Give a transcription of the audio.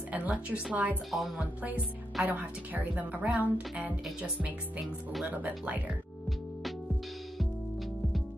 And lecture slides all in one place. I don't have to carry them around, and it just makes things a little bit lighter.